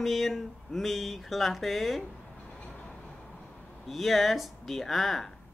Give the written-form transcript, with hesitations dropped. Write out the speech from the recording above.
មានមីខ្លះទេ? Yes, there are.